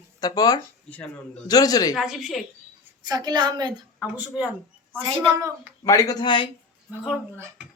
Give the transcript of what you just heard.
তারপর? ঈশান মন্ডল। জোরে জোরে। রাজীব শেখ। শাকিল আহমেদ। আবু সুফিয়ান। বাড়ি কোথায়?